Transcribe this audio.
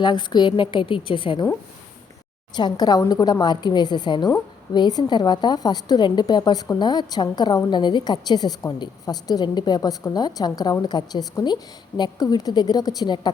ఇలా square neck అయితే ఇచ్చేసాను. చంక రౌండ్ కూడా మార్కింగ్ వేసేసాను. వేసిన తర్వాత ఫస్ట్ రెండు పేపర్స్కున్న చంక రౌండ్ అనేది కట్ చేసేసుకోండి. ఫస్ట్ రెండు పేపర్స్కున్న చంక రౌండ్ కట్ చేసుకుని నెక్ విడ్త్ దగ్గర ఒక చిన్న టక్.